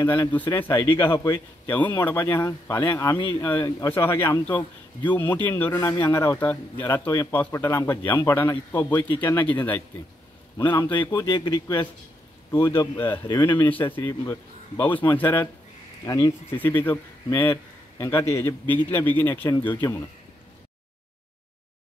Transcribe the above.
जाल्यार दुसरें सायडीक आहा पळय तेवूय मोडपाचें आहा. फाल्यां आमी असो आहा की आमचो जीव मुठीन धरून आमी हांगा रावता. रातचो हें पावस पडटा आमकां झेम पडना, इतको भंय की केन्ना कितें जायत तें. म्हणून आमचो एकूच एक request to the revenue minister Shri Babush Monserrate आनी CCPचो मेयर हांकां ते हेजे बेगींतल्या बेगीन एक्शन घेवचें म्हणून.